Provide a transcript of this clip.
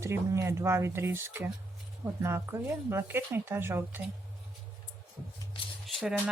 Потрібні два відрізки однакові, блакитний та жовтий. Ширина.